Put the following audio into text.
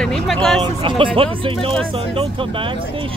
I need my glasses. I was about to say, no, son, don't come back. Stay.